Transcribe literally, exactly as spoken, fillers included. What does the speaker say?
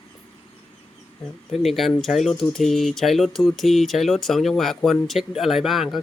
เทคนิคการใช้รถ ทู ที ใช้รถ ทู ที ใช้รถ สอง จังหวะควรเช็คอะไรบ้างก็